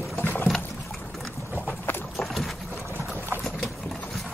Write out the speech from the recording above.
(no speech)